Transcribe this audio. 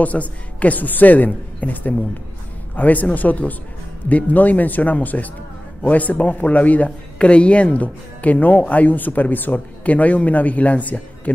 Cosas que suceden en este mundo. A veces nosotros no dimensionamos esto. O a veces vamos por la vida creyendo que no hay un supervisor, que no hay una vigilancia, que